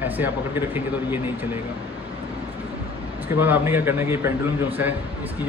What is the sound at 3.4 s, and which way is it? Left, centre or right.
Speech, centre.